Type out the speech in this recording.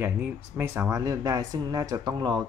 ญ่นี่ไม่สามารถเลือกได้ ซึ่งน่าจะต้องรอ